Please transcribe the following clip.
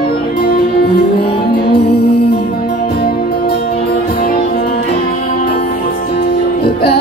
You and me.